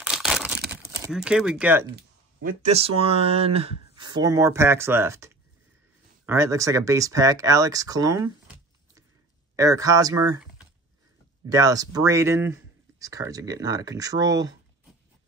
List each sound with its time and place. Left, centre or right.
0.0 s crumpling: centre
0.7 s speech: centre
2.0 s speech: right; by 8.2 s centre
9.6 s speech: centre
11.4 s speech: centre